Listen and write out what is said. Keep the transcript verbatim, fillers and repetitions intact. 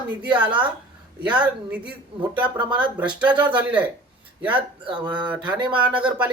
निधी आला, या निधी मोठ्या प्रमाणात भ्रष्टाचार झालेला आहे. यात ठाणे महानगरपालिका.